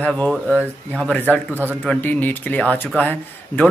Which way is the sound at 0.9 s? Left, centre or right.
Centre.